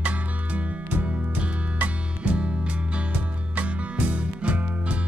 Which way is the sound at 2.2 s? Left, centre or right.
Right.